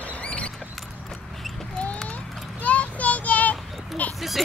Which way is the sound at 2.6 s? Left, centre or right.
Left.